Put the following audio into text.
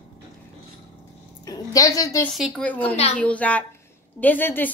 This is the secret room he was at. This is the